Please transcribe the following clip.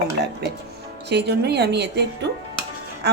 লাগবে, সেই জন্যই আমি এতে একটু।